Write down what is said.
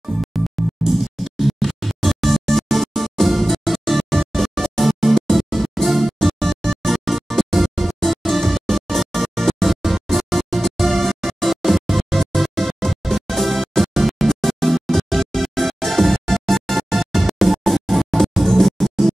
(no speech)